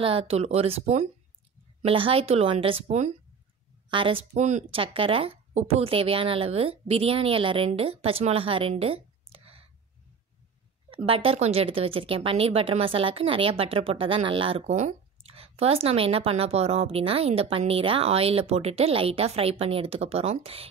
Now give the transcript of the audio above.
தூள் 1 ஸ்பூன், மிளகாய்த்தூள் 1.5 ஸ்பூன், அரை ஸ்பூன் சர்க்கரை, உப்பு தேவையான அளவு, பிரியாணி இலை 2, பச்சை மிளகா 2, பட்டர் கொஞ்சம் எடுத்து வச்சுருக்கேன். பன்னீர் பட்டர் மசாலாவுக்கு நிறையா பட்டர் போட்டால் தான் நல்லாயிருக்கும். ஃபர்ஸ்ட் நம்ம என்ன பண்ண போகிறோம் அப்படின்னா, இந்த பன்னீரை ஆயிலில் போட்டுட்டு லைட்டாக ஃப்ரை பண்ணி எடுத்துக்க போகிறோம்.